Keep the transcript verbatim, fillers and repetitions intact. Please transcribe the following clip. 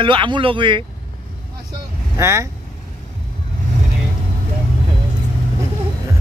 Lu amu lho kuwi. Masuk. Eh? Ini.